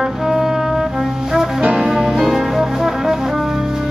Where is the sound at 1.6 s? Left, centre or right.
Right.